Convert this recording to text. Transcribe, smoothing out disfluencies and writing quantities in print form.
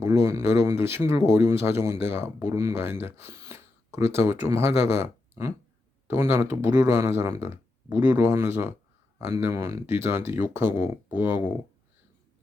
물론 여러분들 힘들고 어려운 사정은 내가 모르는 거 아닌데 그렇다고 좀 하다가, 응? 더군다나 또 무료로 하는 사람들 무료로 하면서 안 되면 리더한테 욕하고 뭐하고.